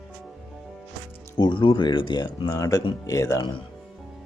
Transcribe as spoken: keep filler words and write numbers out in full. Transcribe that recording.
ഉള്ളൂർ എഴുതിയ നാടകം ഏതാണ്?